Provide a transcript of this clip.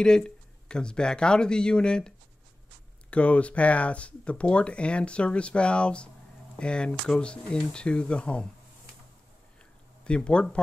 It comes back out of the unit, goes past the port and service valves, and goes into the home. The important part.